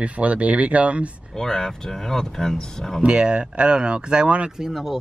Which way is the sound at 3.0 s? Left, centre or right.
Right.